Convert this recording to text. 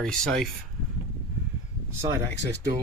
Very safe side access door.